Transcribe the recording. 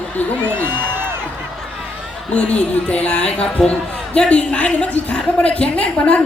ดีกว่าหมูนี่ มือนี่ดีใจร้ายครับผม อย่าดึงหลายเนี่ยมันสิขาดมันไม่ได้แข็งแรงปานนั้น